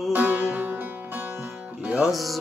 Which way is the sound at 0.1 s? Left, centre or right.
Right.